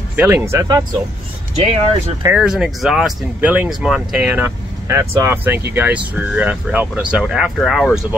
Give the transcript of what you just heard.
Billings, I thought so. JR's Repairs and Exhaust in Billings, Montana. Hats off. Thank you guys for helping us out after hours of